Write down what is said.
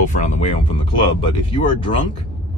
Girlfriend on the way home from the club, but if you are drunk,